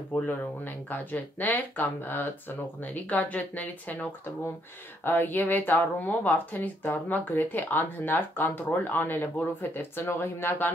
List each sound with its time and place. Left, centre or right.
0.1 s speech: left